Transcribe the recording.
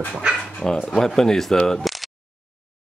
What happened is the